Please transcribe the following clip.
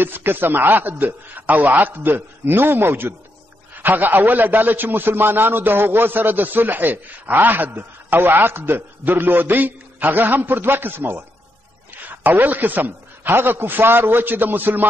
هیڅ قسم عهد او عقد نو موجود. هغه اوله ډله چې مسلمانانو د هغو سره د صلح عهد او عقد درلودی، هغه هم پر دوه قسمه وه. اول قسم هغه کفار و چې د مسلمان.